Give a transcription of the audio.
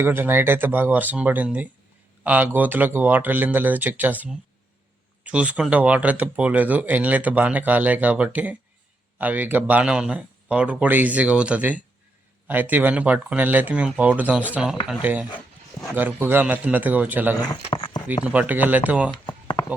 ఎందుకంటే నైట్ అయితే బాగా వర్షం పడింది. ఆ గోతులోకి వాటర్ వెళ్ళిందో లేదో చెక్ చేస్తున్నాం. చూసుకుంటే వాటర్ అయితే పోలేదు. ఎండలు అయితే బాగానే కాలే కాబట్టి అవి ఇక బాగానే ఉన్నాయి. పౌడర్ కూడా ఈజీగా అవుతుంది. అయితే ఇవన్నీ పట్టుకుని వెళ్ళి అయితే మేము పౌడర్ దంచుతున్నాం. అంటే గరుకుగా మెత్త మెత్తగా వచ్చేలాగా. వీటిని పట్టుకెళ్ళి అయితే.